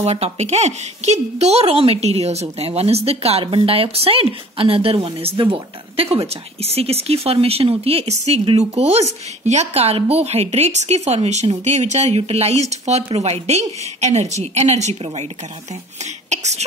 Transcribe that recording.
हुआ टॉपिक है कि दो रॉ मटेरियल्स होते हैं, one is the carbon dioxide, another one is the water. देखो बच्चा, इससे किसकी फॉर्मेशन होती है? इससे ग्लूकोज या कार्बोहाइड्रेट्स की फॉर्मेशन होती है, which are utilized for providing energy, energy provide कराते हैं। एक्स्ट्रा।